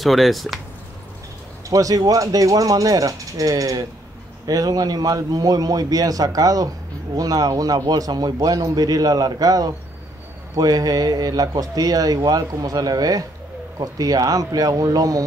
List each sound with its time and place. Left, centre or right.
0.0 s speech: centre
1.7 s speech: right